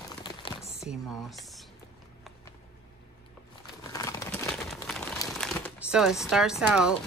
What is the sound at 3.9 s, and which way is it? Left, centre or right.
Crumpling, centre.